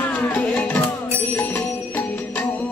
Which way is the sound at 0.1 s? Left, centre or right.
Centre.